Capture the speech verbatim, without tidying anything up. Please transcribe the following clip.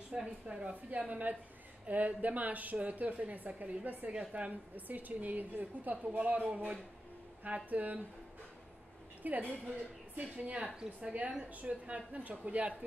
Felhívta erre a figyelmemet, de más történészekkel is beszélgettem, Széchenyi kutatóval arról, hogy hát kiderült, hogy Széchenyi járt Kőszegen, sőt, hát nem csak, hogy járt.